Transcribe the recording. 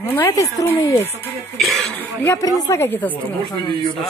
Но на этой струны есть. Я принесла какие-то струны. Можно ли ее?